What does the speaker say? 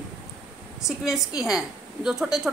Sequence की हैं, जो छोटे छोटे।